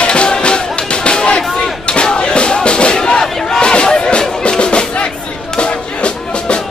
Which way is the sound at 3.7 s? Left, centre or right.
Left.